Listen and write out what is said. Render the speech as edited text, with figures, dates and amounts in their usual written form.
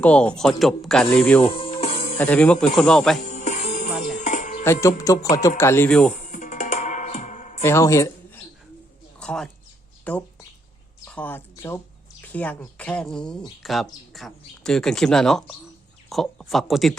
ก็ขอจบการรีวิว ให้ไทยพี่มกเป็นคนเว่าไป ว่าไง ให้จบขอจบการรีวิว ให้เฮาเห็น ขอจบเพียงแค่นี้ ครับ ครับ เจอกันคลิปหน้าเนาะขอฝากกดติด